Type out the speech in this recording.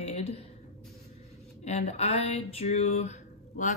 And I drew lots.